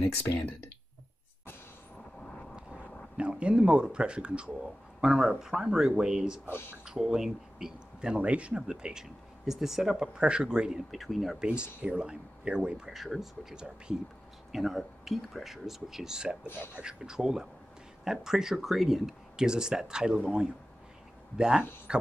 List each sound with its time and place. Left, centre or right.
2.5 s speech: centre
6.4 s speech: left
6.8 s speech: centre
10.9 s speech: centre
11.8 s speech: centre
16.4 s speech: left
16.7 s speech: centre